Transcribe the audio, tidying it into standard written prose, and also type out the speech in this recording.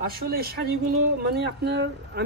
আসলে এই শাড়িগুলো মানে আপনার।